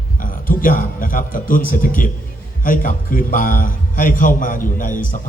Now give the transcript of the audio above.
ทุกอย่างนะครับกระตุ้นเศรษฐกิจให้กลับคืนมาให้เข้ามาอยู่ในสภา